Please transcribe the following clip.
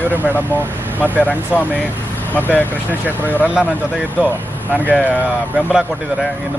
Mayuri madam ಮತ್ತು ರಂಗಸ್ವಾಮಿ ಮತ್ತು ಕೃಷ್ಣ ಶೆಟ್ಟರು ಇವರೆಲ್ಲ ನನ್ನ ಜೊತೆ ಇದ್ದು ನನಗೆ ಬೆಂಬಲ ಕೊಟ್ಟಿದ್ದಾರೆ. ಇನ್ನು.